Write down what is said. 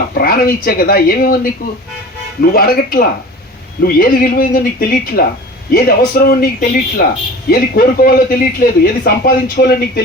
ప్రాణం ఇచ్చా కదా, ఏమేమో నీకు? నువ్వు అడగట్లా, నువ్వు ఏది విలువైందో నీకు తెలియట్లా, ఏది అవసరమో నీకు తెలియట్లా, ఏది కోరుకోవాలో తెలియట్లేదు, ఏది సంపాదించుకోవాలో నీకు.